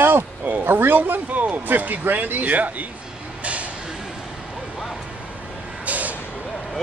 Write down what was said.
Now? Oh, a real one? Oh, 50 grand easy. Yeah, easy. Oh, wow.